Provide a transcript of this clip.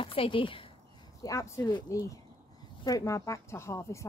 Like I say, they absolutely broke my back to harvest.